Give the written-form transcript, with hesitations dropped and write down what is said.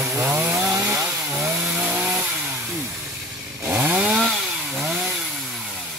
(no speech)